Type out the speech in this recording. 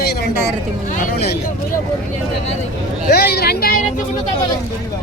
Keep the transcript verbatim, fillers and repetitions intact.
ரெண்டாயிரத்தி முந்நூறு. ஏய், இது ரெண்டாயிரத்தி முந்நூற்றம்பது.